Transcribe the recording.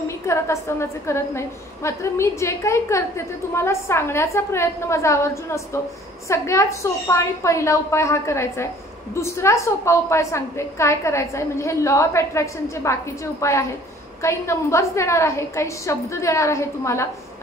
मी करत असतानाचे करत नाही, मात्र मी जे काही करते ते तुम्हाला सांगण्याचा प्रयत्न माझा आवर्जून असतो. सगळ्यात सोपा आणि पहिला उपाय हा करायचा आहे. दुसरा सोपा उपाय सांगते काय करायचा आहे, म्हणजे हे लॉ ऑफ अट्रॅक्शनचे बाकीचे उपाय आहेत. काही नंबर्स देणार आहे, काही शब्द देणार आहे तुम्हाला.